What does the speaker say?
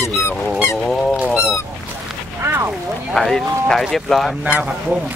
โอ้โห ถ่ายเรียบร้อย ทำนาผักบุ้ง